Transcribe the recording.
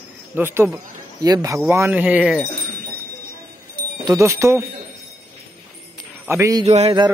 दोस्तों ये भगवान है। तो दोस्तों अभी जो है इधर।